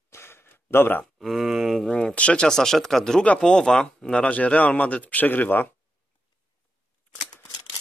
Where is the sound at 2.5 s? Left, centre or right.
Centre.